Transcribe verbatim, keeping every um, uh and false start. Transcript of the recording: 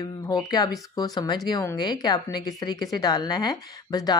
Hope कि आप इसको समझ गए होंगे कि आपने किस तरीके से डालना है। बस डाल।